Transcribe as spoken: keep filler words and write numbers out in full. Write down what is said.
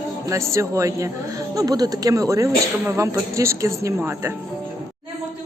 На сьогодні. Ну, буду такими уривочками вам потрішки знімати.